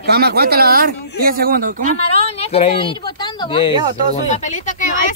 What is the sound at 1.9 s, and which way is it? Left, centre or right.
Speech, centre.